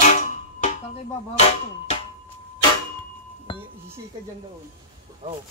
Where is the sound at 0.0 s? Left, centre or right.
Left.